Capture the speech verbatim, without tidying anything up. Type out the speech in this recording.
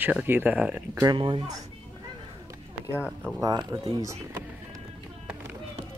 Chucky the Gremlins. I got a lot of these.